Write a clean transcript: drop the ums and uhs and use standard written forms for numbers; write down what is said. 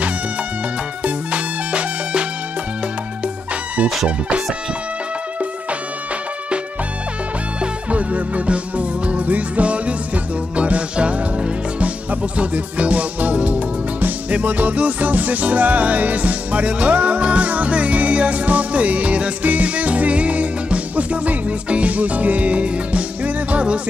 O som do cassete. Mana, mana, dos olhos feito marajás, a porção de teu amor emanou dos ancestrais. Amarelou e as fronteiras que venci, os caminhos que busquei e me levaram.